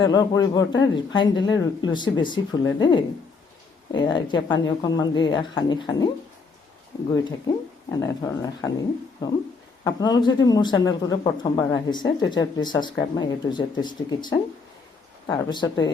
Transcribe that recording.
তেলৰ পৰিৱৰ্তে ৰিফাইন দিলে লুচি বেছি ফুলে দেই। এয়া এতিয়া পানী অকণমান দি এয়া সানি সানি গৈ থাকিম, এনেধৰণে সানি ল'ম। আপোনালোক যদি মোৰ চেনেলটোলৈ প্ৰথমবাৰ আহিছে, তেতিয়া please subscribe my A to Z Tasty Kitchen. তাৰপিছতে।